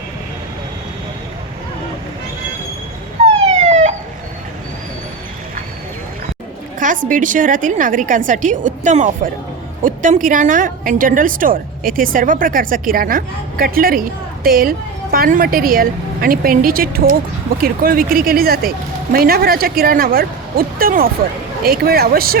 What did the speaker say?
खास बीड शहरातील नागरिकांसाठी उत्तम ऑफर. उत्तम किराणा and general store येथे सर्व प्रकारचा किराणा, कटलरी, तेल, पान मटेरियल आणि पेंडीचे ठोक व किरकोळ विक्री केली जाते. महिनाभराच्या किराणावर उत्तम ऑफर. एक वेळ अवश्य.